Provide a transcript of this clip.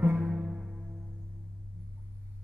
(no speech)